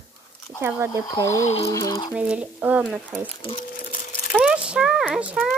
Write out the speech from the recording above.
Que a avó deu pra ele, gente, mas ele ama Toys. Olha a chá.